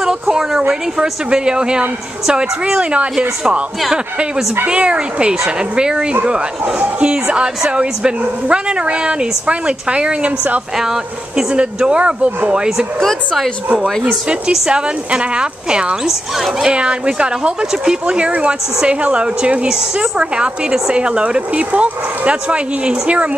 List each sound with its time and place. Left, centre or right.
0.0 s speech: centre
4.6 s speech: right
10.8 s speech: centre
11.5 s speech: right
14.7 s speech: centre
16.1 s speech: centre
16.7 s speech: right